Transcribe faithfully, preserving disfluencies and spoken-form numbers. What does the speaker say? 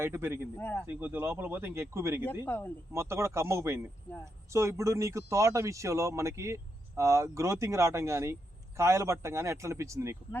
Height పెరిగింది. So ఇంకొద్ది లోపల పోతే ఇంకెక్కువ పెరిగింది. ఎక్కువ ఉంది. మొత్తం కూడా కమ్మకపోయింది. ఆ. సో ఇప్పుడు నీకు తోట విషయంలో మనకి గ్రోతింగ్ రావటం కానీ, కాయలు పట్టడం కానీ ఎట్లా అనిపించింది నీకు?